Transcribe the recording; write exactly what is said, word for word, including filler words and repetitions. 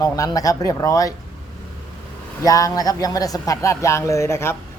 นอกนั้นนะครับเรียบร้อย ยางนะครับยังไม่ได้สัมผัสราดยางเลยนะครับ